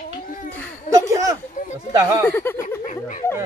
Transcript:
Ntau kiag. Xub ntag ho.